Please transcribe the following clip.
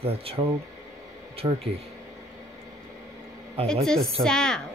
The turkey. I like It's a sow.